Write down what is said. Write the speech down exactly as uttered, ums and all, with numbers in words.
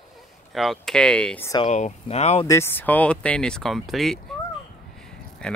Okay, so now this whole thing is complete. And